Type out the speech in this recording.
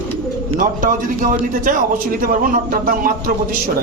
নটটাও যদি কেউ নিতে চায় অবশ্যই নিতে পারবো। নটটার দাম মাত্র 2500 টাকা।